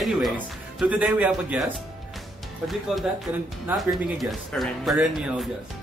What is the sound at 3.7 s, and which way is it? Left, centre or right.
Speech, centre.